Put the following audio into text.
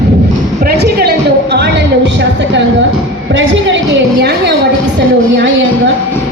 ಪ್ರಜೆಗಳನ್ನು ಆಳಲು ಶಾಸಕಾಂಗ, ಪ್ರಜೆಗಳಿಗೆ ನ್ಯಾಯ ಒದಗಿಸಲು ನ್ಯಾಯಾಂಗ.